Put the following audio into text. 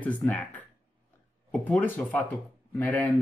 Snack. Oppure se ho fatto merenda.